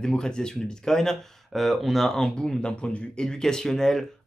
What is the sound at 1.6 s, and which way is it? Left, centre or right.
Speech, centre.